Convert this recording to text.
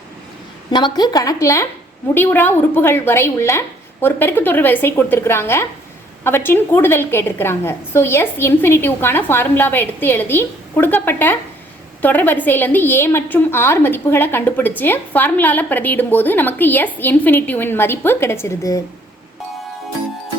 நமக்கு கணக்கில் முடிவுறா உறுப்புகள் வரை உள்ள ஒரு பெருக்கு தொடர் வரிசை கொடுத்துருக்குறாங்க. அவற்றின் கூடுதல் கேட்டிருக்கிறாங்க. ஸோ எஸ் இன்ஃபினிட்டிவ்க்கான ஃபார்முலாவை எடுத்து எழுதி கொடுக்கப்பட்ட தொடர் வரிசையிலேருந்து ஏ மற்றும் ஆர் மதிப்புகளை கண்டுபிடிச்சு ஃபார்முலாவில் பிரதியிடும் போது நமக்கு எஸ் இன்ஃபினிட்டிவின் மதிப்பு கிடைச்சிருது.